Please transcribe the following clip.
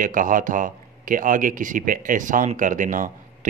कहा था कि आगे किसी पे एहसान कर देना तो।